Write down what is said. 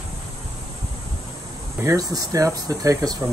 Here's the steps that take us from